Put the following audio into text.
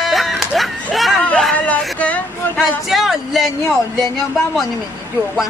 Àlàkẹ́. Àṣé ọ̀lẹ ni, ọ̀lẹ ni ọba mọ̀ ni mi níjó wa.